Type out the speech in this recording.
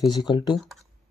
Is equal to.